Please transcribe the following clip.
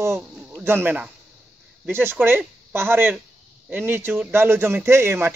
জন্মে না। বিশেষ করে পাহাড়ের নিচু ঢালু জমিতে এই মাটি।